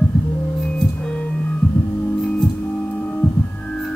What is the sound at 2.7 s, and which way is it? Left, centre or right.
Music, centre.